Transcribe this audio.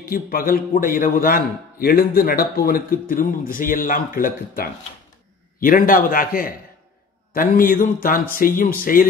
பகல் கூட இரவுதான், எழுந்து நடப்பவனுக்கு திரும்பும் திசையெல்லாம் கிழக்குத்தான். இரண்டாவதாக, தன் மீதும் தான் செய்யும் செயலின்.